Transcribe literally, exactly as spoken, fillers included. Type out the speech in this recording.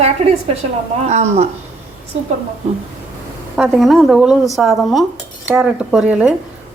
Saturday ஸ்பெஷலாமா? ஆமாம். சூப்பர்மா. பார்த்திங்கன்னா அந்த உளுந்து சாதமும் கேரட்டு பொரியல்.